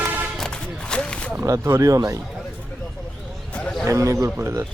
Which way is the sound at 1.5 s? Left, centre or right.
Right.